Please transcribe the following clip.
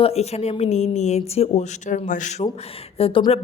এখানে আমি নিয়ে নিয়েছি ওয়েস্টার মাশরুম। তোমরা।